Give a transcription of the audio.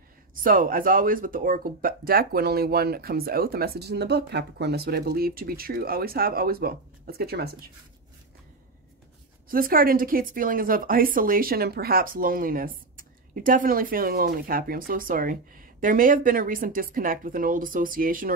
So, as always with the Oracle deck, when only one comes out, the message is in the book. Capricorn, that's what I believe to be true. Always have, always will. Let's get your message. So this card indicates feelings of isolation and perhaps loneliness. You're definitely feeling lonely, Capri. I'm so sorry. There may have been a recent disconnect with an old association or